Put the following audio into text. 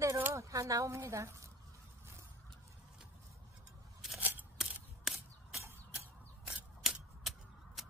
대로 다 나옵니다.